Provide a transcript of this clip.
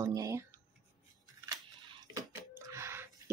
Ya.